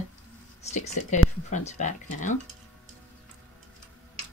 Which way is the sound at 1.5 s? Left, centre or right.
Centre.